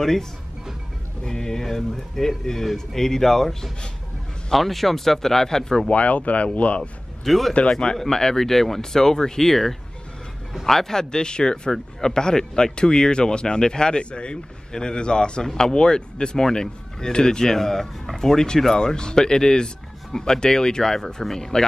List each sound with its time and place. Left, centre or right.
0.0 s speech: centre
5.9 s speech: left
7.2 s speech: centre
8.0 s speech: centre